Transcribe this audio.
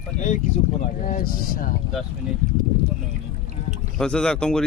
এই কিছুক্ষণ আগে। 10 মিনিট, 15 মিনিট। হয়েছে, যাক তোমার।